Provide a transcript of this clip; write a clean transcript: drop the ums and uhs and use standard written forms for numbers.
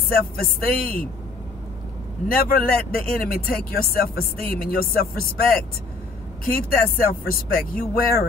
Self-esteem. Never let the enemy take your self-esteem and your self-respect. Keep that self-respect. You wear